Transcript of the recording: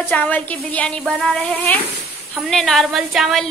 चावल की बिरयानी बना रहे हैं। हमने नॉर्मल चावल।